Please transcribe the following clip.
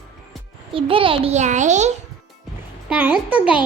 ഇത് റെഡിയായി. തണുത്തു.